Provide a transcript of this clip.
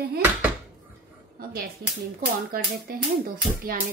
हैं और गैस की फ्लेम को ऑन कर देते हैं। 2 सीटी आने।